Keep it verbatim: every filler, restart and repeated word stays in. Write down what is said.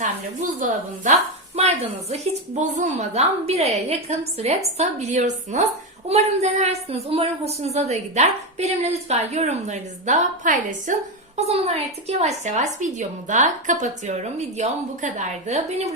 Buzdolabında maydanozu hiç bozulmadan bir aya yakın süre tutabiliyorsunuz. Umarım denersiniz. Umarım hoşunuza da gider. Benimle lütfen yorumlarınızı da paylaşın. O zaman artık yavaş yavaş videomu da kapatıyorum. Videom bu kadardı. Beni